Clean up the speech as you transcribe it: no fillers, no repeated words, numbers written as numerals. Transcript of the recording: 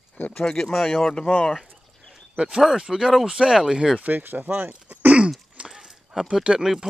Got to try to get my yard tomorrow. But first, we got old Sally here fixed, I think. I put that new